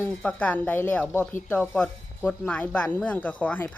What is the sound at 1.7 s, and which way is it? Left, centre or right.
A woman's voice, centre.